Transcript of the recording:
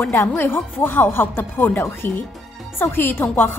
Đám người Hoắc Vũ Hạo học tập hồn đạo khí. Sau khi thông qua.